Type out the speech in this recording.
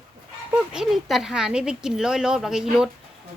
พวกไอ้นี่ตาทานนี่ได้กินร้อยรอบแล้วก็อีรถ